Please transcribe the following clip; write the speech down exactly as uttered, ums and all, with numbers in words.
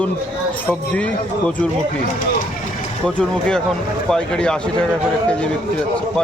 সবজি কচুরমুখী, কচুরমুখী এখন পাইকারি আশি টাকা করে কেজি বিক্রি হচ্ছে।